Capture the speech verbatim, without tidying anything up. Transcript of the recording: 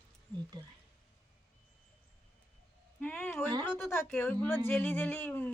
এইটা। হুম, ওইগুলো তো থাকে, ওইগুলো জেলি জেলি।